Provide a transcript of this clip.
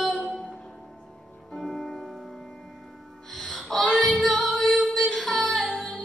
Only know you've been high.